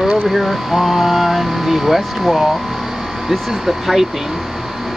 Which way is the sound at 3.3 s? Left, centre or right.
Centre.